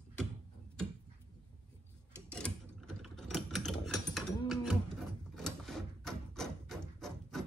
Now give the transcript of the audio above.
Like so.